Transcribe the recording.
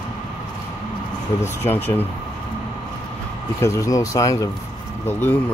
For this junction, because there's no signs of the loom.